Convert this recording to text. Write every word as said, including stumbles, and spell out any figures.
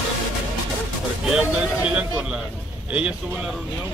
Para que ya ustedes sigan con la... Ella estuvo en la reunión.